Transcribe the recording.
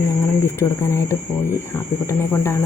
ഞങ്ങളും ഗിഫ്റ്റ് കൊടുക്കാനായിട്ട് പോയി. ഹാപ്പിക്കുട്ടനെ കൊണ്ടാണ്.